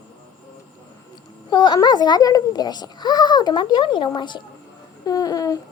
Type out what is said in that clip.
ဟိုအမစကားပြောလို့ပြပြလားရှင်။ဟာဟုတ်ဟုတ်ဒီမှာပြောနေတော့မှရှင်။อืม။